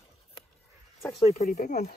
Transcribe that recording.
It's actually a pretty big one.